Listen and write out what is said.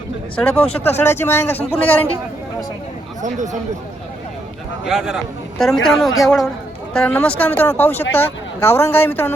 सड्या पाहू शकता, सड्याची मायांगा संपूर्ण गॅरंटी. तर मित्रांनो, घ्या वडा. तर नमस्कार मित्रांनो, पाहू शकता गावरान गाय मित्रांनो.